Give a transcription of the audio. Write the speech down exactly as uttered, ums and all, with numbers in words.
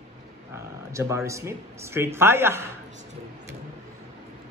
Uh, Jabari Smith, straight fire. Straight.